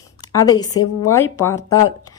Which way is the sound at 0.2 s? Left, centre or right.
Centre.